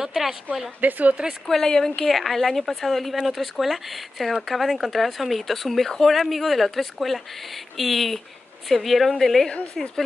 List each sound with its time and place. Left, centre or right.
0.0 s speech: centre
0.7 s a woman's voice: right
1.5 s speech: centre